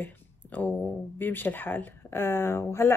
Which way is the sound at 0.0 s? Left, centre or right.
Centre.